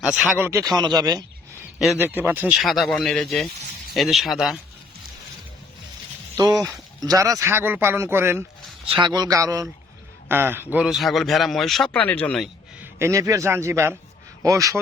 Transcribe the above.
আর ছাগলকে খাওয়ানো যাবে। এই দেখতে পাচ্ছেন সাদা বর্ণের, এই যে সাদা। তো যারা ছাগল পালন করেন, ছাগল, গারল, গরু, ছাগল, ভেড়া, মহিষ, সব প্রাণীর জন্যই এই নেপিয়ার জাঞ্জিবার ও।